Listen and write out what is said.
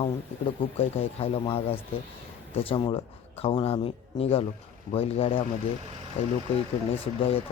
खाऊन इकडं खूप काही काही खायला महाग असते, त्याच्यामुळं खाऊन आम्ही निघालो. बैलगाड्यामध्ये काही लोक इकडने सुद्धा येतात.